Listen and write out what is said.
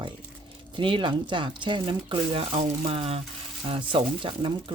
ทีนี้หลังจากแช่น้ำเกลือเอามา สงจากน้ำเก